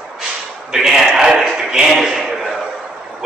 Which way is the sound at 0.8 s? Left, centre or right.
Centre.